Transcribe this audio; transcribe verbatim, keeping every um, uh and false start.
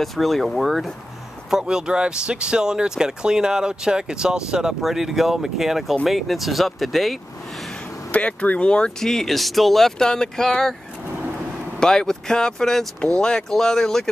That's really a word. Front wheel drive, six cylinder. It's got a clean auto check. It's all set up, ready to go. Mechanical maintenance is up to date. Factory warranty is still left on the car. Buy it with confidence. Black leather. Look at